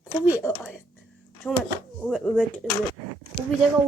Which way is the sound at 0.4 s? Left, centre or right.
Centre.